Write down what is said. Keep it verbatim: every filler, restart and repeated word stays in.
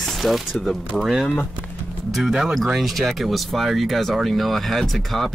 Stuff to the brim. Dude, that LaGrange jacket was fire. You guys already know I had to cop.